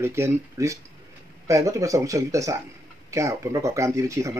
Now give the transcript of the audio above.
Diligence Risk 8 วัตถุประสงค์เชิงยุทธศาสตร์ 9 ผลประกอบการปีบัญชี